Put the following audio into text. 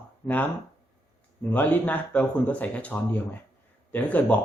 น้ำ100 ลิตรนะแปลว่าคุณก็ใส่แค่ช้อนเดียวไงแต่ถ้าเกิดบอก